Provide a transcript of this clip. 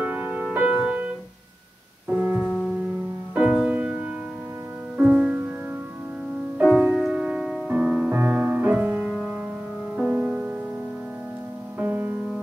(no speech)